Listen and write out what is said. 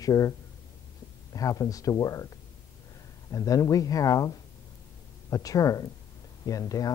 Happens to work. And then we have a turn in.